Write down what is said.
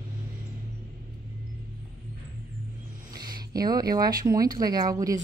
Eu acho muito legal, guris.